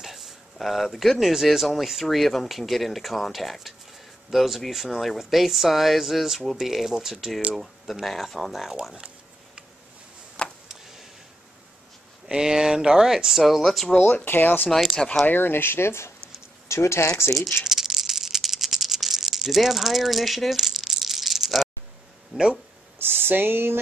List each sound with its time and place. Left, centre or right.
0.0 s speech: centre
10.4 s a sound: centre
10.7 s a sound: centre
12.3 s speech: centre
13.4 s speech: centre
13.9 s speech: left
16.6 s speech: left
17.6 s rattle: centre
22.3 s speech: centre
22.9 s speech: right